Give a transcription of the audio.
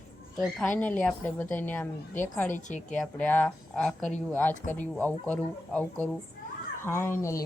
તો ફાઇનલી આપણે બધાને આમ દેખાડી છે કે આપણે આ આ કર્યું, આ જ કર્યું, આવું કરવું, આવું કરવું. ફાઇનલી.